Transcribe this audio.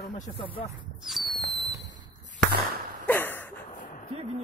Она сейчас отдаст. Фигня.